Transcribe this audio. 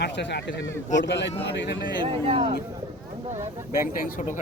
ভোরবেলায় তোমার এখানে ব্যাংক ট্যাঙ্ক ছোটখাটো।